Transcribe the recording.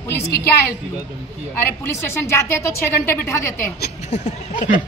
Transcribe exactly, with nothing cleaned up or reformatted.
Police की क्या help लूँ? अरे, पुलिस स्टेशन जाते हैं तो छह घंटे बिठा देते हैं।